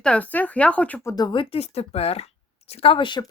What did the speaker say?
Вітаю всіх! Я хочу подивитись тепер. Цікаве ще.